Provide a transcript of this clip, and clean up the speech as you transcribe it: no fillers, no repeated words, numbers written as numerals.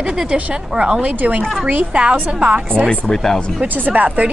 Limited edition. We're only doing 3,000 boxes. Only 3,000. Which is about 30.